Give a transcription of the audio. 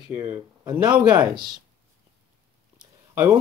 You. And now guys, I want